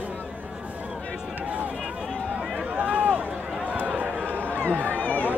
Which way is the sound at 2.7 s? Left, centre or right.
Right.